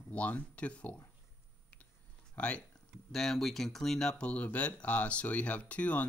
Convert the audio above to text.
1 to 4, right? Then we can clean up a little bit. So you have 2 on